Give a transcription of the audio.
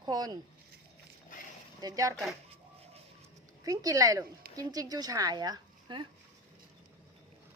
คน เด็ดยอดกัน ฟิงกินอะไรลูกกินจิงจูฉ่ายเหรอฮะ?